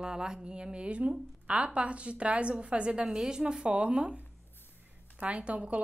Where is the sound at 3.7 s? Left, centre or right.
Right.